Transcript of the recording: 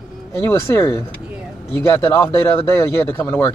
And you were serious? Yeah. You got that off day the other day, or you had to come into work?